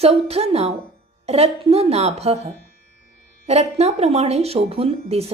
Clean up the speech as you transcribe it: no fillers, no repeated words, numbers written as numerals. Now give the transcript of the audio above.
चौथं नाव रत्ननाभ, रत्नाप्रमाणे शोभून दिसणारा.